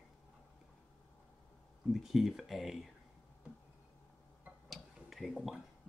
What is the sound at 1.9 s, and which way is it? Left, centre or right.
Speech, centre.